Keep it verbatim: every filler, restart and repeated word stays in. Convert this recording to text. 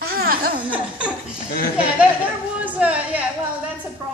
Ah, oh no. Yeah, there, there was, uh, yeah, well, that's a problem.